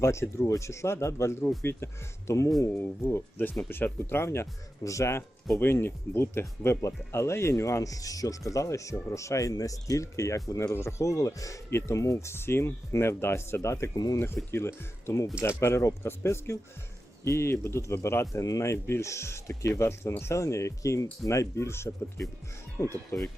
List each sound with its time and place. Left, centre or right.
0.0 s speech: left
4.8 s speech: left
5.5 s speech: left
13.9 s speech: left
14.5 s speech: left
18.4 s speech: left